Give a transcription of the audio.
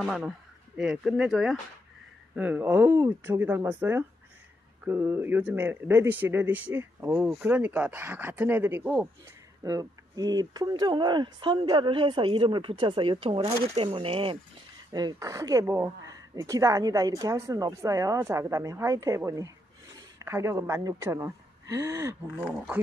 4만원. 예, 끝내줘요. 어우, 저기 닮았어요. 그 요즘에 레디시. 어우, 그러니까 다 같은 애들이고, 이 품종을 선별을 해서 이름을 붙여서 유통을 하기 때문에 크게 뭐 기다 아니다 이렇게 할 수는 없어요. 자, 그 다음에 화이트 에보니 가격은 16,000원. 어머, 그